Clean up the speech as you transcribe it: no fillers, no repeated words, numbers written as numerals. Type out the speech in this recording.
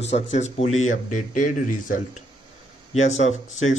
Successfully updated result या success.